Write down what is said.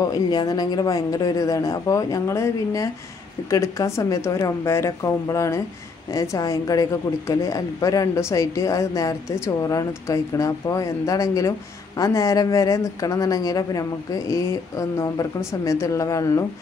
ഇല്ലയെന്നുണ്ടെങ്കിൽ ഭയങ്കര ഒരു ഇതാണ്. അപ്പോൾ ഞങ്ങൾ പിന്നെ കിടക്കാൻ സമയത്ത് ഒരു 9:30 ആകുമ്പോഴാണ് ചായയും കടിയൊക്കെ കുടിക്കൽ. അല്പം 2 ദിവസമായിട്ട് അത് നേരത്തെ ചോറാണ് കഴിക്കണത്. അപ്പോൾ എന്താണെങ്കിലും ആ നേരം വരെ നിൽക്കണം എന്നുണ്ടെങ്കിൽ അപ്പോൾ നമുക്ക് ഈ നോമ്പുറക്കുന്ന സമയത്തുള്ള വെള്ളവും.